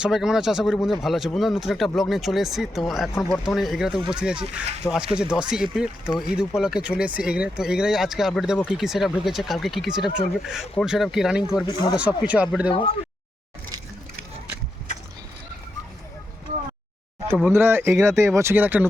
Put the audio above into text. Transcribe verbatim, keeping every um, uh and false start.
সবাই কেমন আছে? আশা করি বন্ধুরা ভালো আছে। বন্ধুরা, নতুন একটা ব্লগ নিয়ে চলে এসেছি। তো এখন বর্তমানে এগরাতে উপস্থিত আছি। তো আজকে হচ্ছে দশই এপ্রিল, তো ঈদ উপলক্ষে চলে এসেছি এগরে। তো এগরায় আজকে আপডেট দেবো কী কী সেট ঢুকেছে, কালকে কী কী সেট চলবে, কোন সেট কী রানিং করবে, তোমাদের সব কিছু আপডেট দেবো। তো বন্ধুরা, এগরাতে এবছর কিন্তু একটা।